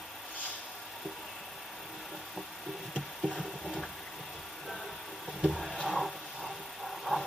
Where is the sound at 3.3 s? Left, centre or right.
Centre.